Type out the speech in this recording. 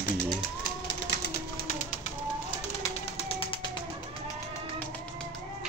Di.